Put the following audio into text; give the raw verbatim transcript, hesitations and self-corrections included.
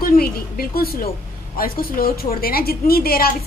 बिल्कुल मीडियम, बिल्कुल स्लो, और इसको स्लो छोड़ देना। जितनी देर आप इसे।